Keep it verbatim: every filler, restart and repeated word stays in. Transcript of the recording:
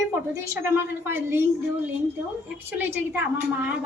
Photo দিয়ে সবে আমার কয় লিঙ্ক দিও, লিঙ্ক দিও। অ্যাকচুয়ালি এটা কিন্তু আমার মা।